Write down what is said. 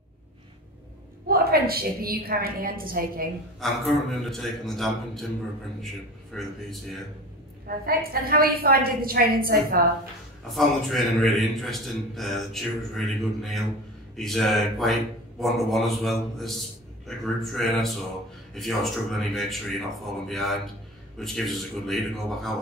What apprenticeship are you currently undertaking? I'm currently undertaking the Damp and Timber Apprenticeship through the PCA. Perfect. And how are you finding the training so far? I found the training really interesting. The tutor's really good, Neil. He's quite one-to-one as well as a group trainer, so if you're struggling, he makes sure you're not falling behind, which gives us a good lead to go back out.